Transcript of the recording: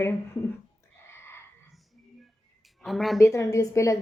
હમણાં 2-3 દિવસ પહેલાં જ.